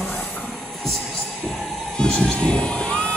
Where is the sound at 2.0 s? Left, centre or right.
Centre.